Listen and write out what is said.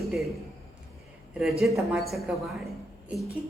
सुटेल. रजतमाचं कवाड एक एक.